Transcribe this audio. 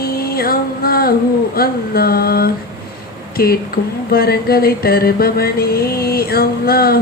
அல்லாஹு அல்லாஹ். கேட்கும் வரங்களை தருபவனே அல்லாஹ்.